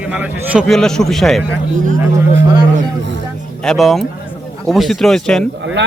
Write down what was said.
শফিউল্লাহ সুফি সাহেব এবং উপস্থিত রয়েছেন।